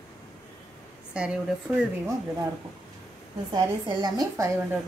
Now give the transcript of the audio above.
சாரியோட ஃபுல் வியூவும் இப்படி தான் இருக்கும். இந்த சாரீஸ் எல்லாமே 500.